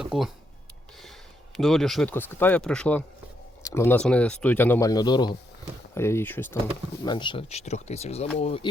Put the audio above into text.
Таку доволі швидко з Китаю прийшла. Бо в нас вони стоять аномально дорого, а я їй щось там менше 4 тисяч замовив. І